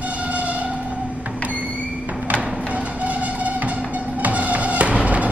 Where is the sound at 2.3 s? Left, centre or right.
Right.